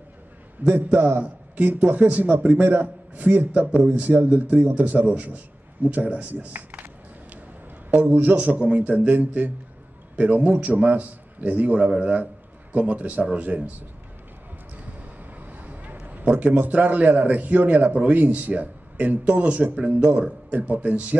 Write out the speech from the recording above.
De esta 51ª Fiesta Provincial del Trigo en Tres Arroyos. Muchas gracias. Orgulloso como intendente, pero mucho más, les digo la verdad, como tresarroyense. Porque mostrarle a la región y a la provincia en todo su esplendor el potencial